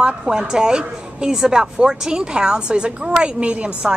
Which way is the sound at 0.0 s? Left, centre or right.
Centre.